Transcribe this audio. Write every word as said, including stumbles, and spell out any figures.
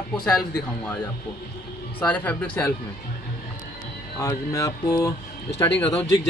आपको सेल्फ दिखाऊंगा आज आपको सारे फैब्रिक सेल्फ में। आज मैं आपको स्टार्टिंग करता हूँ जिग।